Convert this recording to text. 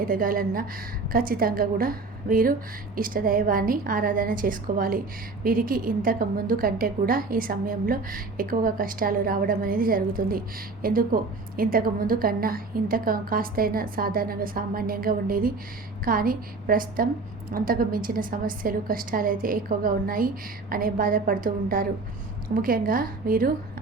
ఎదగాలన్నా ఖచ్చితంగా కూడా వీరు ఇష్టదైవాన్ని ఆరాధన చేసుకోవాలి. వీరికి ఇంతకు ముందు కంటే కూడా ఈ సమయంలో ఎక్కువగా కష్టాలు రావడం అనేది జరుగుతుంది. ఎందుకో ఇంతకు ముందు కన్నా ఇంత కాస్తైనా సాధారణంగా సామాన్యంగా ఉండేది. కానీ ప్రస్తుతం అంతకు మించిన సమస్యలు, కష్టాలు అయితే ఎక్కువగా ఉన్నాయి అనే బాధపడుతూ ఉంటారు. ముఖ్యంగా వీరు.